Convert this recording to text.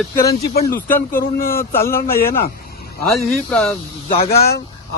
शेतकऱ्यांची पण नुकसान करून चालणार नाहीये ना. आज ही जागा.